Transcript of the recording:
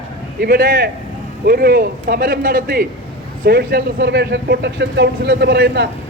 ഇവിടെ ഒരു സമരം നടത്തി. Social reservation protection council എന്ന് പറയുന്ന